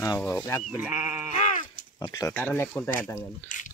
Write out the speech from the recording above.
మేక పిల్ల. అట్లా. ధరలు ఎక్కువ ఉంటాయి అంటాం కానీ.